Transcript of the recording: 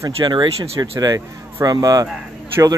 Different generations here today, from children.